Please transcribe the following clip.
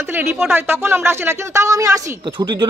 Report হয় তখন আমরা আসি না, কিন্তু তাও আমি আসি। তো ছুটির জন্য।